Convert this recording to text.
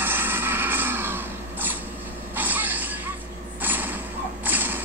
An enemy has been slain.